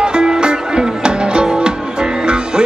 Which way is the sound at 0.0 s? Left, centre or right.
Right.